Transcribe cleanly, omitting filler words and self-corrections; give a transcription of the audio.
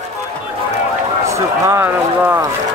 سبحان الله.